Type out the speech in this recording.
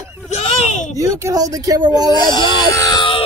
No! You can hold the camera while I drive.